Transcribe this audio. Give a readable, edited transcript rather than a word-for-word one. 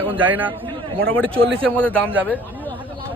এখন যাই না, মোটামুটি 40-এর মধ্যে দাম যাবে।